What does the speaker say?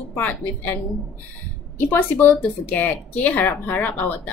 Part with an impossible to forget. Okay, harap-harap awak tak.